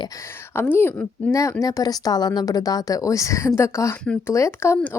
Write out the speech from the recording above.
А мені не перестала набридати ось така плитка.